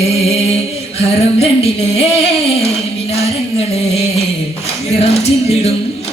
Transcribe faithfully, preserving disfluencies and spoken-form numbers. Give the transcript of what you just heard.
ഹറം രണ്ടിലെ മിനാരങ്ങളെ നിറം ചിന്തിടും.